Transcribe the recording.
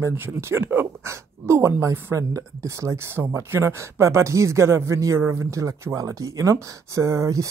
Mentioned, you know, the one my friend dislikes so much, you know, but he's got a veneer of intellectuality, you know, so he